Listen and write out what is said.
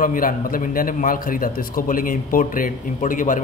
From Iran, मतलब India ने माल खरीदा तो इसको बोलेंगे import trade. Import के बारे में।